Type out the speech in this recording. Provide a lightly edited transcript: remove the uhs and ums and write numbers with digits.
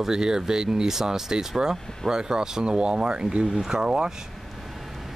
Over here at Vaden Nissan of Statesboro, right across from the Walmart and Goo Goo Car Wash.